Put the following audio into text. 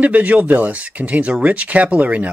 Individual villus contains a rich capillary network.